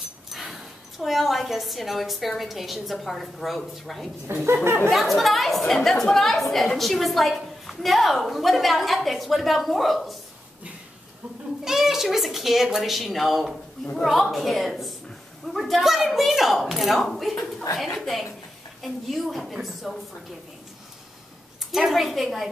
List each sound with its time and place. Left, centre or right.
0.3 s a woman's voice: centre
4.3 s a sound: right
4.6 s speech: right
4.9 s a woman's voice: centre
11.6 s a woman's voice: centre
21.7 s a woman's voice: centre